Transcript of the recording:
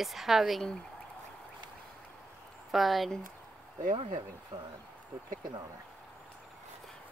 Is having fun. They are having fun. They're picking on her.